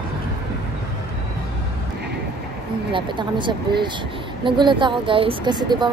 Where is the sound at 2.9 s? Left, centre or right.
Centre.